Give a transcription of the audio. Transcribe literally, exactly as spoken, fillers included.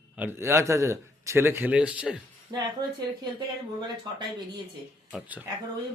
আর আচ্ছা আচ্ছা, ছেলে খেলে এসছে? না, এখনো ছেলে খেলতে গেছে, ভোরবেলা ছটায় বেরিয়েছে। আচ্ছা। এখন ওই।